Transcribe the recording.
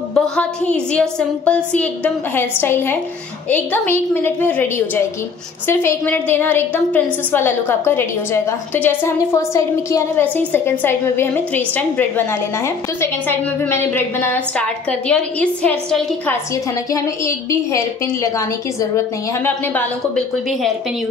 बहुत ही इजी और सिंपल सी एकदम हेयर स्टाइल है, एकदम 1 मिनट में रेडी हो जाएगी। सिर्फ 1 मिनट देना और एकदम प्रिंसेस वाला लुक आपका रेडी हो जाएगा। तो जैसे हमने फर्स्ट साइड में किया ना, वैसे ही सेकंड साइड में भी हमें 3 स्ट्रैंड ब्रेड बना लेना है। तो सेकंड साइड में भी मैंने ब्रेड बनाना स्टार्ट कर दिया। और इस हेयर स्टाइल की खासियत है ना कि हमें एक भी हेयर पिन लगाने की ज़रूरत नहीं है, हमें अपने बालों को बिल्कुल भी hair pin use